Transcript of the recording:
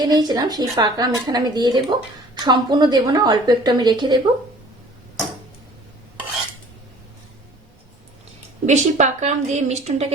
নিয়েছিলাম সেই পাকা আম এখানে আমি দিয়ে দেব। সম্পূর্ণ দেব না, অল্প একটু আমি রেখে দেব। বেশি পাকা আম দিয়ে মিশ্রণটাকে